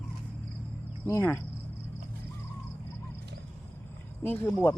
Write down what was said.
นี่ค่ะ นี่คือบวบ